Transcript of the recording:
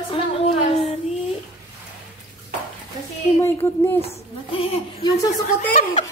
Ano nangyari? Kasi, Oh my goodness. Mate, yung susukote.